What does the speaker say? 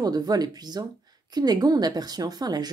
De vol épuisants, Cunégonde aperçut enfin la